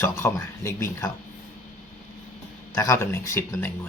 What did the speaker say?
2เข้ามาเลขวิ่งเข้า ถ้าเข้าตำแหน่ง 10ตำแหน่งหน่วย